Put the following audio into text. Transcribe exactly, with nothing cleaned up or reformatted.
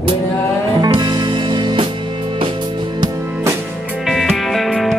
When I